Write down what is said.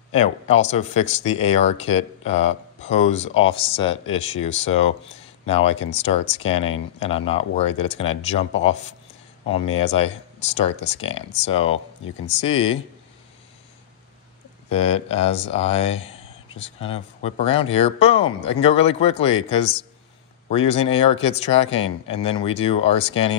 And also fixed the ARKit pose offset issue. So now I can start scanning and I'm not worried that it's gonna jump off on me as I start the scan. So you can see that as I just kind of whip around here, boom, I can go really quickly because we're using ARKit's tracking, and then we do our scanning.